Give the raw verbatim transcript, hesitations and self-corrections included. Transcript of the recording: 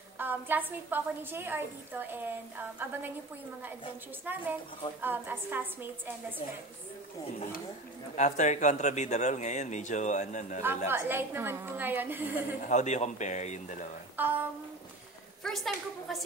Um, classmate po ako ni J R dito and um, abangan niyo po yung mga adventures namin um, as classmates and as friends. After Kontrabida role ngayon, medyo ano, no, relax. Opo, light naman po ngayon. How do you compare yung dalawa? um, first time ko po kasi